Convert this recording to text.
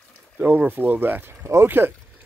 The overflow of that. Okay.